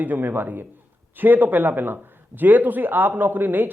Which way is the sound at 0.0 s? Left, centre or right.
Right.